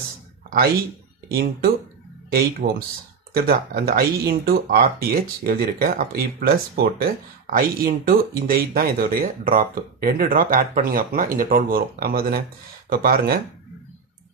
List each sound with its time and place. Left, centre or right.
1.3 s speech: right